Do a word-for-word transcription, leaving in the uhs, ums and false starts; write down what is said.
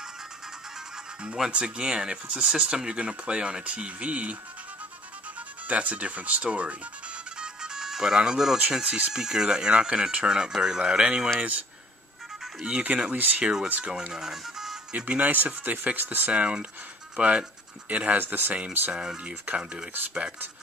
Once again, if it's a system you're going to play on a T V, that's a different story. But on a little chintzy speaker that you're not going to turn up very loud anyways, you can at least hear what's going on. It'd be nice if they fixed the sound, but it has the same sound you've come to expect.